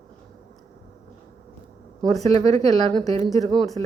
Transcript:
ஒரு சில பேருக்கு எல்லாருக்கும் தெரிஞ்சிருக்கும், ஒரு சில.